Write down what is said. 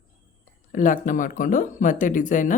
ಲಾಕ್ನ ಮಾಡಿಕೊಂಡು ಮತ್ತೆ ಡಿಸೈನ್ನ.